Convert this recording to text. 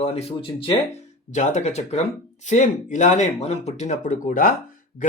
అని సూచించే జాతక చక్రం. సేమ్ ఇలానే మనం పుట్టినప్పుడు కూడా.